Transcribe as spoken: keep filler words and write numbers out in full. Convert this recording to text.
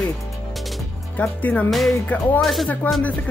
Captain America. Oh, ¿este se acuerdan de este que